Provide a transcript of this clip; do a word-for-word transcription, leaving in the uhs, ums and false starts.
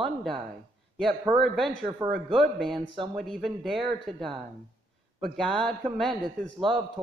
Die. Yet peradventure for a good man some would even dare to die. But God commendeth his love